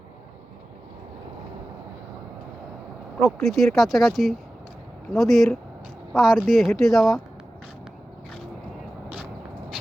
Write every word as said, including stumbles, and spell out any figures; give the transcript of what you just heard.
প্রকৃতির কাছাকাছি নদীর পাড় দিয়ে হেঁটে যাওয়া।